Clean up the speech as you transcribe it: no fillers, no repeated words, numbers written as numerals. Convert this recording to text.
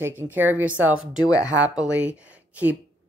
Taking care of yourself, do it happily. Keep